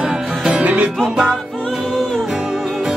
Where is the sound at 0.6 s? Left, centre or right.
Right.